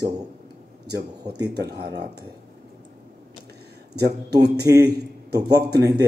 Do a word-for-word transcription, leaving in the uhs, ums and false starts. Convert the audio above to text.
जब जब होती तन्हा रात है। जब तू थी तो वक्त नहीं।